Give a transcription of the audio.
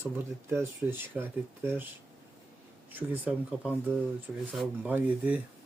Sabote ettiler, sürekli şikayet ettiler. Çok hesabım kapandı, çok hesabım ban yedi.